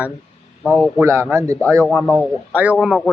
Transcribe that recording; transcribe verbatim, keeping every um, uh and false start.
Makukulangan, di ba? Ayoko nga makuku- ayoko nga makukulangan.